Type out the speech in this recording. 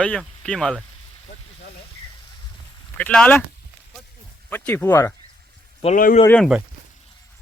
કેમ હાલે? કેટલા હાલે? 25 ફુવારા. પલ્લો એવડો રહ્યો ને ભાઈ.